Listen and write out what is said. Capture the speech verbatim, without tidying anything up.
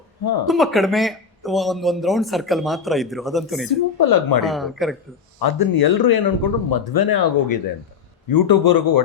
ಹಾ. ತುಂಬಾ ಕಡಿಮೆ, ಒಂದ್ ಒಂದ್ ರೌಂಡ್ ಸರ್ಕಲ್ ಮಾತ್ರ ಇದ್ರು, ಅದಂತೂ ನಿಜ. ಸಿಂಪಲ್ ಆಗಿ ಮಾಡಿದ್ರು. ಕರೆಕ್ಟ್. ಅದನ್ನ ಎಲ್ರು ಏನ್ ಅನ್ಕೊಂಡ್ರು, ಮದ್ವೆನೇ ಆಗೋಗಿದೆ ಅಂತ. ಯೂಟ್ಯೂಬರ್ಗೂ.